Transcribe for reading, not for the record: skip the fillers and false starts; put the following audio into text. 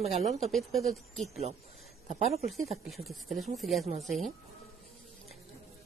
Μεγαλώνω το επίπεδο του κύκλο. Θα πάρω κλωστή, θα κλείσω και τις τρεις μου θηλιές μαζί.